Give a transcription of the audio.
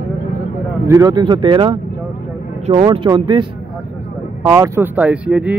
0313 6434 827। ये जी।